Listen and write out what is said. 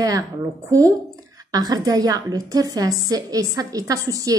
Locaux. À Ghardaïa, le terfas est associé.